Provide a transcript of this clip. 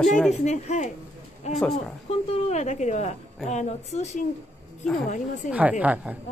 ないですね。はい。そうですか。コントローラーだけでは、通信機能はありませんので、